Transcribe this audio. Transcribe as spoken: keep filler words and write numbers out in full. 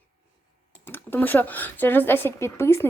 Тому що через десять підписників.